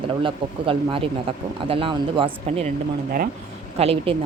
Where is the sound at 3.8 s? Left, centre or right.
Right.